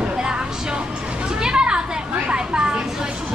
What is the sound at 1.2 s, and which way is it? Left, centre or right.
Children playing, centre.